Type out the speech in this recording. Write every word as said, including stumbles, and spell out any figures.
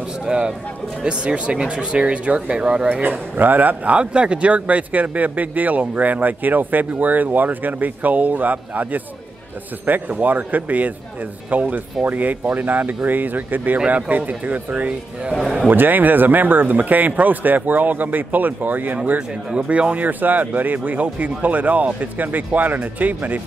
Uh, this is your signature series jerkbait rod right here. Right, I, I think a jerkbait's gonna be a big deal on Grand Lake. You know, February, the water's gonna be cold. I, I just suspect the water could be as, as cold as forty-eight, forty-nine degrees, or it could be around Maybe colder. fifty-two or three. Yeah. Well, James, as a member of the McCain Pro Staff, we're all gonna be pulling for you, and we're, we'll be on your side, buddy, and we hope you can pull it off. It's gonna be quite an achievement if